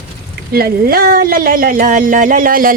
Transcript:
La la la la la la la la la la.